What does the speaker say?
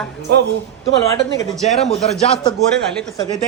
हो भाऊ, तुम्हाला वाटत नाही का ते जयराम भाऊ जरा जास्त गोरे झाले तर सगळे ते?